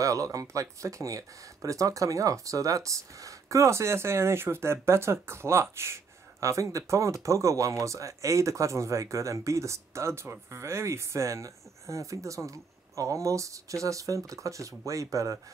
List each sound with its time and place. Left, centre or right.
0.0 s speech: right